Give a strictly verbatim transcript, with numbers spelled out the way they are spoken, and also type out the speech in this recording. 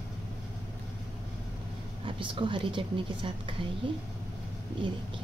आप इसको हरी चटनी के साथ खाइए। ये देखिए।